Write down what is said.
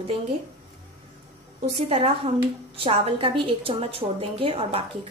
देंगे। उसी तरह हम चावल का भी 1 चम्मच छोड़ देंगे और बाकी।